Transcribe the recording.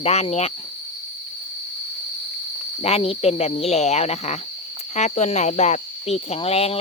ด้านเนี้ย ด้านนี้เป็นแบบนี้แล้วนะคะ ถ้าตัวไหนแบบปีกแข็งแรง